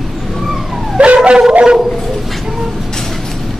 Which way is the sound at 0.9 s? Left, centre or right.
Right.